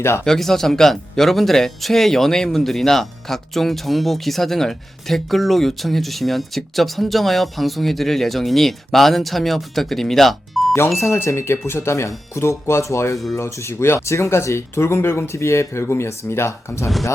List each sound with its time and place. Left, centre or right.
0.3 s speech: centre
10.9 s speech: left